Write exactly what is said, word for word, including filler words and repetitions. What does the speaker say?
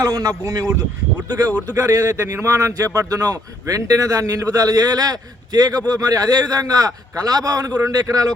ఉన్న భూమి ఉర్దూ ఉర్దూ ఉర్దూ గారు ఏదైతే నిర్మాణం చేపడుతున్నామో వెంటనే దాన్ని నిలుపుదల చేయలే. చేయకపో మరి అదేవిధంగా కళాభవన్కు రెండు ఎకరాలు.